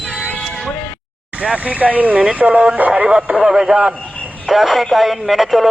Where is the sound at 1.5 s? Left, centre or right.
Right.